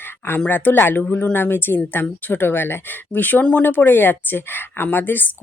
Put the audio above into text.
আমরা তো লালু ভুলু নামে চিনতাম ছোটোবেলায়। ভীষণ মনে পড়ে যাচ্ছে আমাদের।